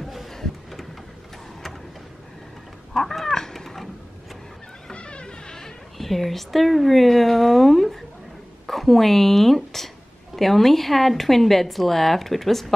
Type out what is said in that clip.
Here's the room. Quaint. They only had twin beds left, which was